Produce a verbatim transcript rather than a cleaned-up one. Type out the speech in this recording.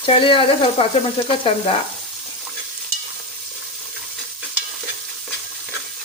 ಚಳಿ ಆದರೆ ಸ್ವಲ್ಪ ಹಸಿಮೆಣ್ಸಿನ್ಕಾಯಿ ಚಂದ.